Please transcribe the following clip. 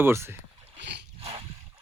পড়ছে।